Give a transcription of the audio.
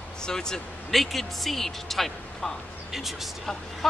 So it's a naked seed type plant. Interesting.